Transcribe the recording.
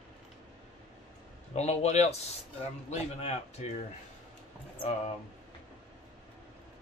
I don't know what else that I'm leaving out here.